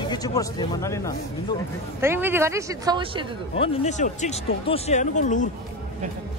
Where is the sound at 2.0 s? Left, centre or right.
Centre.